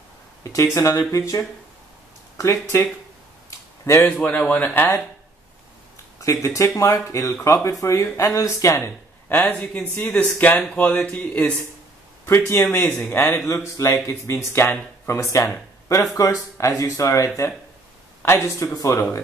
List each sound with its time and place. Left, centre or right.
0.4 s speech: left
3.4 s a sound: left
4.2 s speech: centre
6.2 s speech: left
9.3 s speech: centre
12.3 s speech: left
13.1 s speech: left
18.2 s speech: left